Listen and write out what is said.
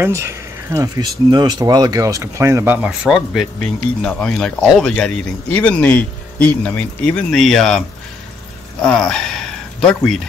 Friends, I don't know if you noticed a while ago, I was complaining about my frogbit being eaten up. I mean, like all of it got eaten, even the eaten. I mean, even the duckweed.